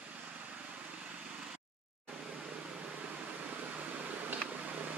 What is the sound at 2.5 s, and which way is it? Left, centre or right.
Air conditioning, right.